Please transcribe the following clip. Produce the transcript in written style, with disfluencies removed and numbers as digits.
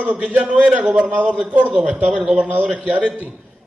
Que ya no era gobernador de Córdoba, estaba el gobernador Schiaretti.